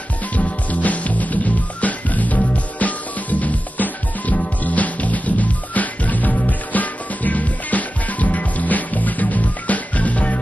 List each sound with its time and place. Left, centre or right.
0.4 s music: left